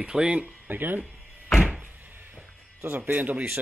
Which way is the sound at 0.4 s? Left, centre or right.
Right.